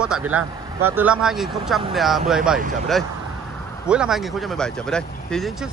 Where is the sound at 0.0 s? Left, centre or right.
Centre.